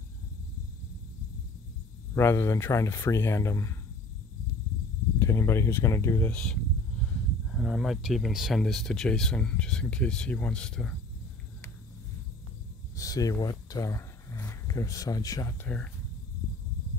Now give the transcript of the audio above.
Rather than trying to freehand them to anybody who's going to do this. And I might even send this to Jason just in case he wants to see what, get a side shot there.